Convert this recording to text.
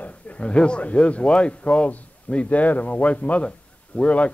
And his wife calls me dad and my wife mother. We're like